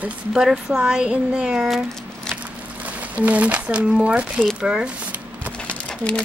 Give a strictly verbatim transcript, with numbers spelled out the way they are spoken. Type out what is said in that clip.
This butterfly in there, and then some more paper. And